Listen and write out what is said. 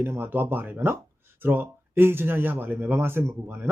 ထဲမှာသွားပါတယ်ဗျာနော်။ဆိုတော့အေးချမ်းချမ်းရပါလိမ့်မယ်ဘာမှစိတ်မပူပါနဲ့နော်။